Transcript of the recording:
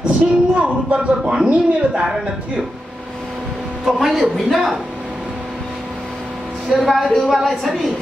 सिंहो हुनुपर्छ भन्ने मेरो धारणा थियो। तपाईँले होइन, शेरबहादुर देउवालाई छ नि।